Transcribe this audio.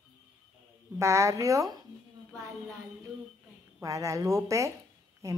Barrio Guadalupe. Guadalupe, en